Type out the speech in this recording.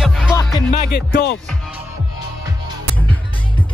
You fucking maggot dog.